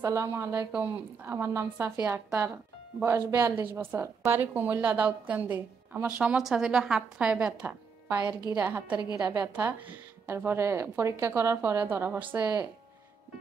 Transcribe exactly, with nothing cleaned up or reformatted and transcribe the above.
আসসালামু আলাইকুম, আমার নাম সাফিয়া আক্তার, বয়স বিয়াল্লিশ বছর, বাড়ি কুমিল্লা দাউদকান্দি। আমার সমস্যা ছিল হাত পায়ে ব্যথা, পায়ের গিরা হাতের গিরা ব্যথা। তারপরে পরীক্ষা করার পরে ধরা পড়ছে।